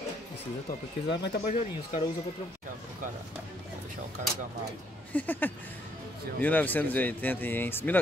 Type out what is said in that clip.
Esses é top. Aqueles lá é mais tabajarinho, os caras usam pra trampar pro cara. Pra deixar o cara gamado. 1980 ienes.